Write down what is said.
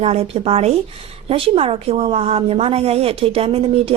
တာလည်းဖြစ်ပါတယ်။လက်ရှိမှာတော့ခင်ဝင့်ဝါဟာမြန်မာနိုင်ငံရဲ့ထိပ်တန်းမင်းသမီးတ